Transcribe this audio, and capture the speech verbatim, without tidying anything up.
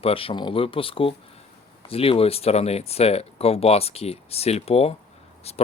Першому випуску. З лівої сторони це ковбаски Сільпо. З